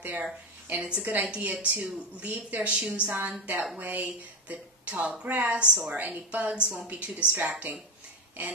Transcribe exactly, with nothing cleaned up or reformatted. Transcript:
There, and it's a good idea to leave their shoes on. That way the tall grass or any bugs won't be too distracting. And